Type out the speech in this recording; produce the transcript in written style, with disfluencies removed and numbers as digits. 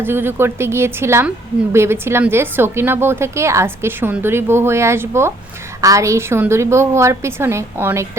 সাজুগুজু করতে গিয়েছিলাম, ভেবেছিলাম যে সকিনা বউ থেকে আজকে সুন্দরী বউ হয়ে আসব। আর এই সুন্দরী বউ হওয়ার পিছনে অনেকটা